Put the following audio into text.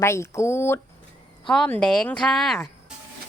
ใบกูด หอมแดงค่ะ